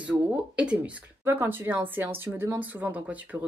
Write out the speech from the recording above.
os et tes muscles. Quand tu viens en séance, tu me demandes souvent dans quoi tu peux